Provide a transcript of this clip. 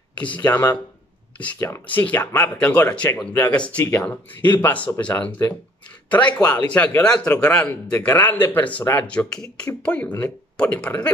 Che si chiama, perché ancora c'è, si chiama Il Passo Pesante, tra i quali c'è anche un altro grande, grande personaggio che poi ne parleremo.